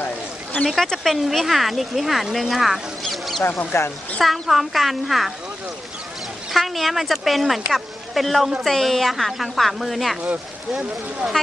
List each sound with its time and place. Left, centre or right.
0.0 s a sound: left
0.8 s speech: centre
3.4 s speech: left
4.2 s speech: centre
6.5 s speech: centre
10.7 s speech: centre